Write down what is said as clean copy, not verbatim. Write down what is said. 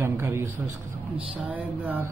जानकारी है सर इसके संबंध? शायद।